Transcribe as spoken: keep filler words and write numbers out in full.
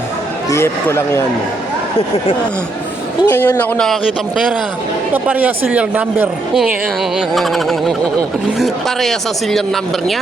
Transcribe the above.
T F ko lang yan. Ngayon ako nakakita ng pera na pareha serial number. Pareha sa serial number niya.